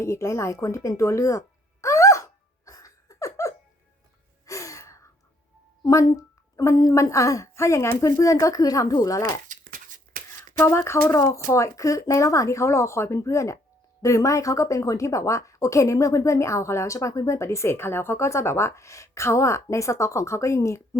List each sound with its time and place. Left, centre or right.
0.0 s a sound: left
4.4 s gasp: left
6.1 s a sound: left
6.9 s a woman's voice: left
10.6 s a woman's voice: left
11.1 s a woman's voice: left